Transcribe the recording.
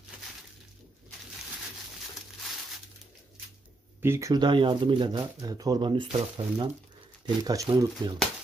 Bir kürdan yardımıyla da torbanın üst taraflarından delik açmayı unutmayalım.